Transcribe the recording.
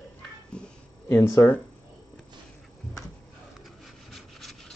Insert.